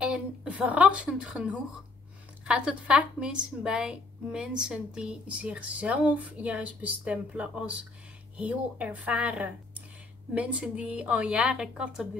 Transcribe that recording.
En verrassend genoeg gaat het vaak mis bij mensen die zichzelf juist bestempelen als heel ervaren. Mensen die al jaren katten